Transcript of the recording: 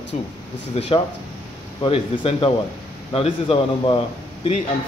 2. This is the shaft for this, the center one. Now this is our number 3 and